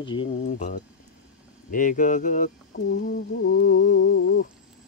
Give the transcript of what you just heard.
밭 내가 가꾸고.